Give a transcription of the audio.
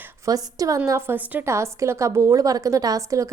First വന്ന first ടാസ്കിലൊക്കെ, ആ ball പറക്കുന്ന ടാസ്കിലൊക്കെ.